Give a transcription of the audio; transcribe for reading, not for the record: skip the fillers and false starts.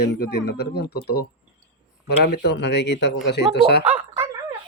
Ko din na talagang totoo. Marami to. Nakikita ko kasi ito sa